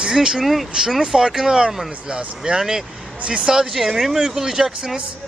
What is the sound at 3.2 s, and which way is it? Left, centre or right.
Speech, right.